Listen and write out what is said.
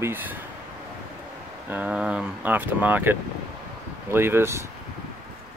Aftermarket levers.